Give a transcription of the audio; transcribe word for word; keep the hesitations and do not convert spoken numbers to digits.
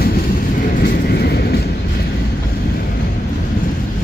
(no speech)